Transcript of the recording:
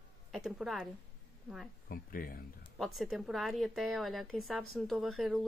É temporário, não é? Compreendo. Pode ser temporário e até, olha, quem sabe se não estou a varrer o